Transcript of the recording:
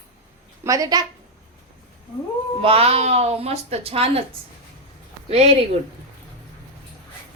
मध्ये टाक. वाव, मस्त, छानच, व्हेरी गुड.